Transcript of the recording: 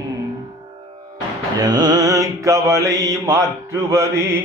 என் கவலை மாற்றுவது.